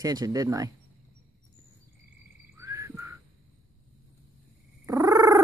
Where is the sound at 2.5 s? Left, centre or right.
Centre.